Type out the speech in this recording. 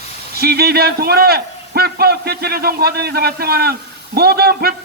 CJ대한통운의 불법 대체 배송 과정에서 발생하는 모든 불법